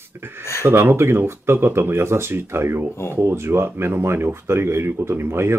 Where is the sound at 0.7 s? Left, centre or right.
Right.